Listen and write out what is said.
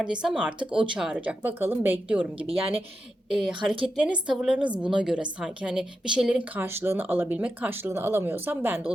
Çağırdıysam artık o çağıracak. Bakalım, bekliyorum gibi. Yani hareketleriniz, tavırlarınız buna göre sanki. Hani bir şeylerin karşılığını alabilmek, karşılığını alamıyorsam ben de o